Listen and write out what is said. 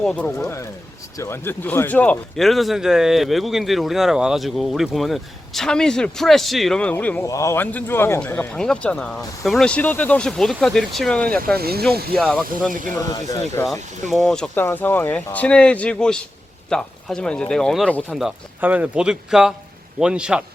하더라고요. 네, 진짜 완전 좋아해. 진짜 예를 들어서 이제 외국인들이 우리나라에 와가지고 우리 보면은 참이슬 fresh 이러면 우리 뭔가 와, 완전 좋아하겠네. 그러니까 반갑잖아. 근데 물론 시도 때도 없이 보드카 드립 치면은 약간 인종 비하 막 그런 느낌으로 볼 수 있으니까 그럴 수 있지. 뭐 적당한 상황에 친해지고 싶다. 하지만 이제 내가 언어를 못한다 하면 보드카 one shot.